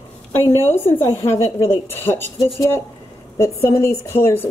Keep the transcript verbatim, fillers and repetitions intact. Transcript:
I know since I haven't really touched this yet that some of these colors